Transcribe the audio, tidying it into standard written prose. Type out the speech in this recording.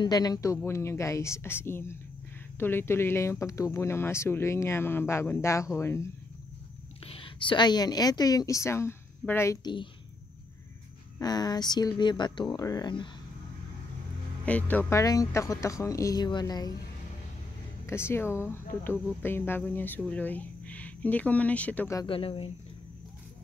Ganda ng tubo niya, guys, as in. Tuloy-tuloy lang yung pagtubo ng mga suloy niya, mga bagong dahon. So, ayan, ito yung isang variety. Sylvia ba to or ano. Ito, parang takot akong ihiwalay. Kasi, oh, tutubo pa yung bago niya suloy. Hindi ko muna siya to gagalawin.